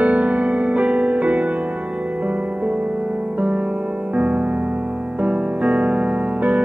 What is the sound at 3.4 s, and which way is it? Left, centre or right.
Music, right.